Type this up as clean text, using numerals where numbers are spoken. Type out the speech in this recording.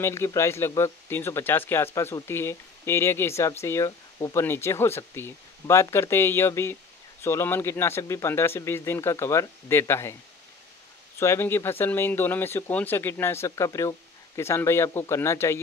ml की price लगभग 350 के आसपास होती है। एरिया के हिसाब से यह ऊपर नीचे हो सकती है। बात करते हैं, यह भी सोलोमन कीटनाशक भी 15 से 20 दिन का कवर देता है। सोयाबीन की फसल में इन दोनों में से कौन सा कीटनाशक का प्रयोग किसान भाई आपको करना चाहिए?